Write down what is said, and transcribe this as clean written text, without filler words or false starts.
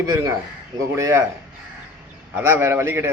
போயிருங்க உங்கள் கூடயே. அதான் வேறு வழி கிடையாது.